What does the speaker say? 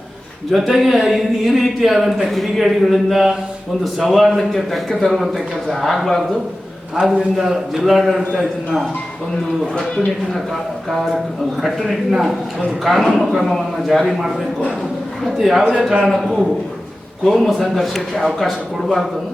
ಜೊತೆಗೆ ಈ ರೀತಿಯಾದಂಥ ಕಿಡಿಗೇಡಿಗಳಿಂದ ಒಂದು ಸೌಹಾರ್ದಕ್ಕೆ ಧಕ್ಕೆ ತರುವಂಥ ಕೆಲಸ ಆಗಬಾರ್ದು. ಆದ್ದರಿಂದ ಜಿಲ್ಲಾಡಳಿತ ಇದನ್ನು ಒಂದು ಕಟ್ಟುನಿಟ್ಟಿನ ಒಂದು ಕಾನೂನು ಕ್ರಮವನ್ನು ಜಾರಿ ಮಾಡಬೇಕು ಮತ್ತು ಯಾವುದೇ ಕಾರಣಕ್ಕೂ ಕೋಮು ಸಂಘರ್ಷಕ್ಕೆ ಅವಕಾಶ ಕೊಡಬಾರ್ದು.